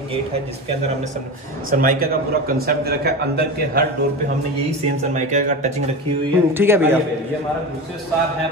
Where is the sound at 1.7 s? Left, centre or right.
Right.